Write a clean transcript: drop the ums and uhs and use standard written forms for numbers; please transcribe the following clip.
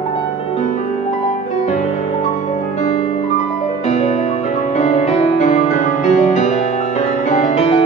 (no speech)